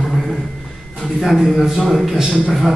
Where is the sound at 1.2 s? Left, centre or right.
Centre.